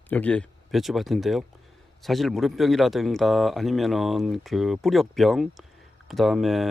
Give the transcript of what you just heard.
여기 배추밭인데요. 사실 무름병이라든가 아니면은 그 뿌리혹병, 그 다음에